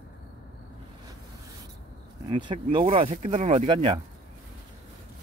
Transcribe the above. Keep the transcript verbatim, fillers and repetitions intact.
음, 새, 노구라 새끼들은 어디 갔냐?